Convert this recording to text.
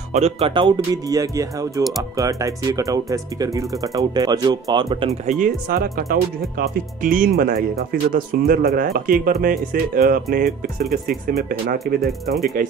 और जो कटआउट भी दिया गया है, जो आपका टाइप सी कटआउट है, स्पीकर ग्रिल का कटआउट है और जो पावर बटन का है, ये सारा कटआउट जो है काफी क्लीन बनाया गया है, काफी ज्यादा सुंदर लग रहा है। बाकी एक बार मैं इसे अपने पिक्सल के 6 में पहना के भी देखता हूँ कि कैसे।